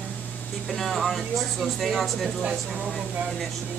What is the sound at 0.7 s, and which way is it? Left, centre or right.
Speech, centre.